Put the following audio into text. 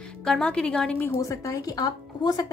कर्मा के रिगार्डिंग भी हो सकता है कि आप, हो सकता